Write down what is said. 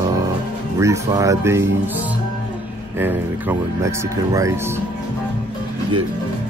Refried beans, and it comes with Mexican rice. You get